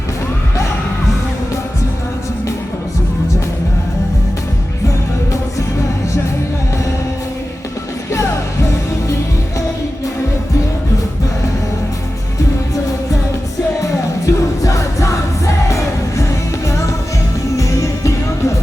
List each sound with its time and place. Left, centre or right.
14.3 s music: left
17.6 s music: left